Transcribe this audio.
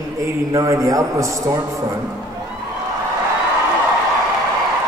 89, the album was Stormfront.